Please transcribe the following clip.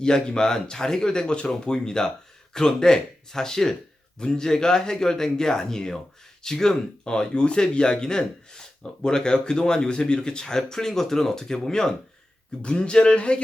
이야기만 잘 해결된 것처럼 보입니다. 그런데 사실 문제가 해결된 게 아니에요. 지금 요셉 이야기는 뭐랄까요? 그동안 요셉이 이렇게 잘 풀린 것들은 어떻게 보면 그 문제를